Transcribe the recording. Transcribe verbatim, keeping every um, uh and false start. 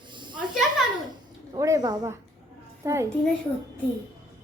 অসাধারণ। ওরে বাবা, তাই? সত্যি না সত্যি।